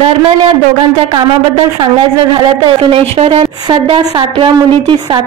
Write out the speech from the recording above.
दरम्यान या दोघांच्या कामाबद्दल सांगायचं झालं तर ऐश्वर्या सध्या सातव्या मुलीची सात.